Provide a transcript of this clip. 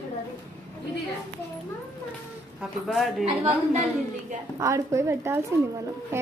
Happy birthday. ఆడిపోయి పెట్టాల్సింది మనం.